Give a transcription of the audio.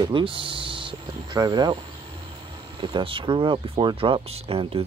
It loose and drive it out. Get that screw out before it drops and do